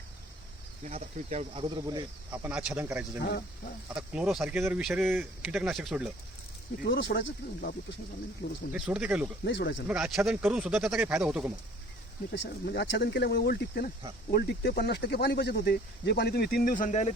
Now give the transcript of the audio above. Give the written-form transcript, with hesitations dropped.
नाही, आता तुम्ही त्या अगोदर बोलले आपण आच्छादन करायचं जमिनीत. आता क्लोरोसारखे जर विषारी कीटकनाशक सोडलं. मी क्लोरो सोडायचं, आपला प्रश्न चालला नाही क्लोरो सोडणं. ते सोडते काही लोक? नाही सोडायचं. मग आच्छादन करून सुद्धा त्याचा काही फायदा होतो का मग? नाही, कशा म्हणजे आच्छादन केल्यामुळे ओल टिकते ना. ओल टिकते, 50% पाणी बचत होते. जे पाणी तुम्ही 3 दिवसांनी द्यायला.